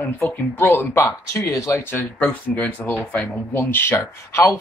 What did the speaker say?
And fucking brought them back. 2 years later, both of them go into the Hall of Fame on one show. How